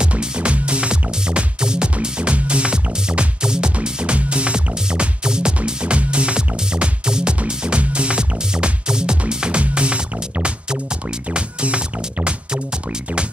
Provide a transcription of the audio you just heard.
(no speech)